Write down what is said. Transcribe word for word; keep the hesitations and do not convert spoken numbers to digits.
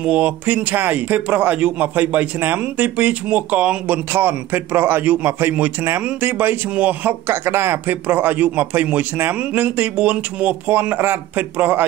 មោះភីនឆាយ ភេទប្រុសអាយុម្ភៃបីឆ្នាំ ទីពីរឈ្មោះកងប៊ុនថន ភេទប្រុសអាយុម្ភៃមួយឆ្នាំ ទីបីឈ្មោះហុកកក្កដា ភេទប្រុសអាយុម្ភៃមួយឆ្នាំ និងទីបួនឈ្មោះភ័ណ្ឌរ៉ាត់ ភេទប្រុសអា